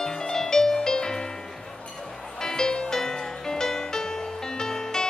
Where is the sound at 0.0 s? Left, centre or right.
Centre.